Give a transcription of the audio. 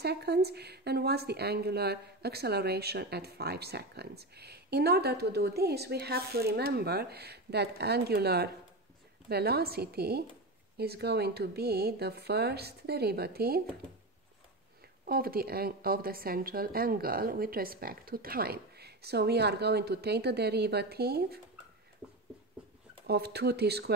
Seconds, and what's the angular acceleration at 5 seconds. In order to do this, we have to remember that angular velocity is going to be the first derivative of the central angle with respect to time. So we are going to take the derivative of 2t squared.